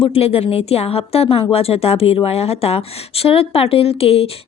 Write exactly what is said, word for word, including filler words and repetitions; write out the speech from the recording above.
બુટલેગરને ત્યાં હપ્તા માંગવા જતા ભેરવાયા હતા શરદ પાટીલ કે.